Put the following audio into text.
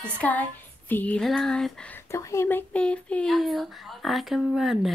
The sky, feel alive, the way you make me feel, I can run.